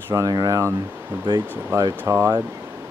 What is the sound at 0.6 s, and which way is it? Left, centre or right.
Speech, right.